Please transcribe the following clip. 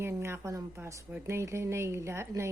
Yan nga ako ng password.